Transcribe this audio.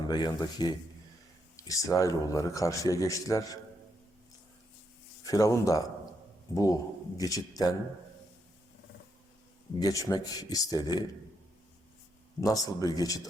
Ve yanındaki İsrailoğulları karşıya geçtiler. Firavun da bu geçitten geçmek istedi. Nasıl bir geçit?